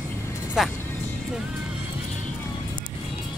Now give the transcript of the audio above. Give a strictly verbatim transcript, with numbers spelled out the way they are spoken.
Basta.